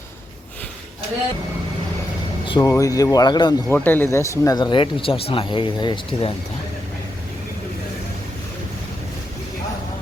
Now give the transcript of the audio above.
So ಇಲ್ಲಿ ಒಳಗಡೆ ಒಂದು ಹೋಟೆಲ್ ಇದೆ. ಸುಮ್ಮನೆ ಅದರ ರೇಟ್ ವಿಚಾರಿಸೋಣ, ಹೇಗಿದೆ, ಎಷ್ಟಿದೆ ಅಂತ.